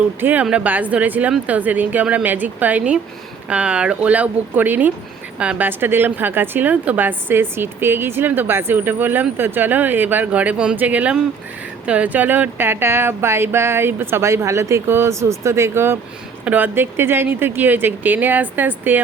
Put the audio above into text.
উঠে আমরা বাস ধরেছিলাম, তো সেদিনকে আমরা ম্যাজিক পাইনি আর ওলাও বুক করিনি। বাসটা দেখলাম ফাঁকা ছিল, তো বাসে সিট পেয়ে গিয়েছিলাম, তো বাসে উঠে পড়লাম। তো চলো এবার ঘরে পৌঁছে গেলাম। তো চলো tata, bye bye, সবাই ভালো থেকো, সুস্থ থেকো। রথ দেখতে যাইনি তো কী হয়েছে, ট্রেনে আস্তে আস্তে।